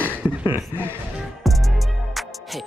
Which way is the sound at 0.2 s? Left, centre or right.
Right.